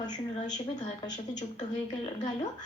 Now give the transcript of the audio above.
রয় হিসেবে ধয়কার সাথে যুক্ত হয়ে গেল।